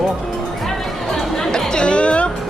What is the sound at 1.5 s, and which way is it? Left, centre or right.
Music, left.